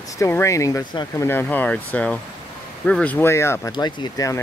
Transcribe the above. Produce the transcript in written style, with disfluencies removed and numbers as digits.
It's still raining, but it's not coming down hard, so river's way up. I'd like to get down there.